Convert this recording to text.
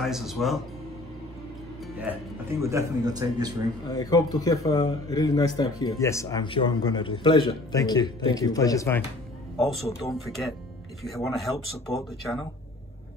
As well. Yeah, I think we're definitely going to take this room. I hope to have a really nice time here. Yes, I'm sure I'm going to do. Pleasure. Thank you. Thank you. Pleasure's mine. Also, don't forget, if you want to help support the channel,